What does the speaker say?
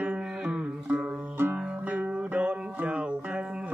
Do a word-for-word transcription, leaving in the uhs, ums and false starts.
Như đón chào khách.